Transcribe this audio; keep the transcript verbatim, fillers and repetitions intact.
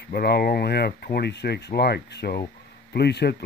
But I'll only have twenty-six likes, so please hit the